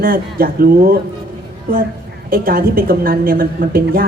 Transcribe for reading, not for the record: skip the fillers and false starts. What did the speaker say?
น่าอยากรู้ ว่าไอการที่เป็นกำนันเนี่ยมันเป็นยาก